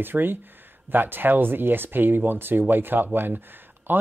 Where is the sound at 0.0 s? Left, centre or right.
Right.